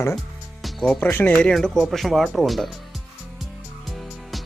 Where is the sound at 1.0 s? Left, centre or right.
Left.